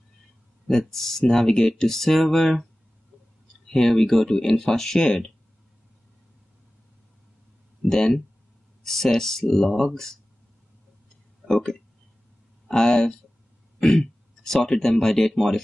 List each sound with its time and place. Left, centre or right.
0.7 s speech: centre
3.6 s speech: centre
7.9 s speech: centre
11.4 s speech: centre